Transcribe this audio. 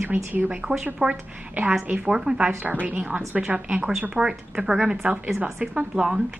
22 by Course Report. It has a 4.5 star rating on SwitchUp and Course Report. The program itself is about 6 months long.